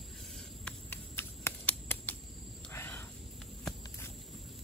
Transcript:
(no speech)